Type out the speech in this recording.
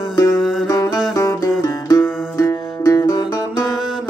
(no speech)